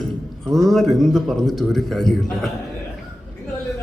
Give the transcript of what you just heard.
ആരെന്ത് പറഞ്ഞിട്ട് ഒരു കാര്യമില്ല.